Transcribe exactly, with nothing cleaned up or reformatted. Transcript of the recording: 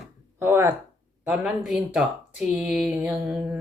เพราะว่าตอนนั้นพินเจาะทียัง